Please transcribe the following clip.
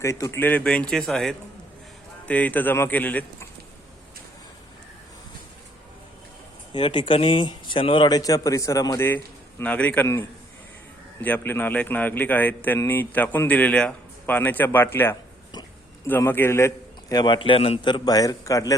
काही तुटलेले बेंचेस आहेत, ते इथं जमा केलेले आहेत. या ठिकाणी शनिवारवाड्याच्या परिसरामध्ये नागरिकांनी, जे आपले नालायक नागरिक आहेत, त्यांनी टाकून दिलेल्या पाण्याच्या बाटल्या जमा केलेल्या आहेत. या बाटल्या नंतर बाहेर काढल्या.